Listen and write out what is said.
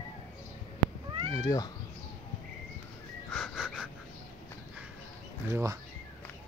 이리 와. 이리 와.